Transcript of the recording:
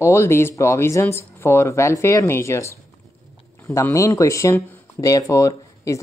All these provisions for welfare measures. The main question, therefore, is